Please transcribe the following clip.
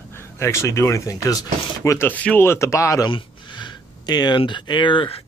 actually do anything, because with the fuel at the bottom and air